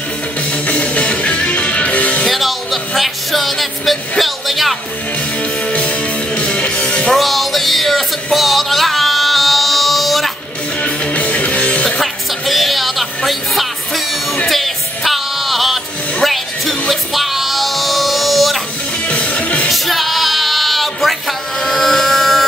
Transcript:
And all the pressure that's been building up for all the years it bought aloud. The cracks appear, the frame starts to distort, ready to explode. Jawbreaker!